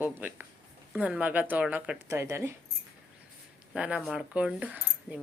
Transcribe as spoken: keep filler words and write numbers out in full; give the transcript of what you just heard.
ಹೋಗ್ಬೇಕು. ನನ್ನ ಮಗ ತೋರಣ ಕಟ್ತಾ ಇದ್ದಾನೆ. ಸ್ನಾನ ಮಾಡಿಕೊಂಡು. ನಿಮ್ಗೆ.